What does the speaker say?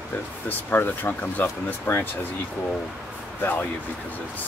This part of the trunk comes up and this branch has equal value because it's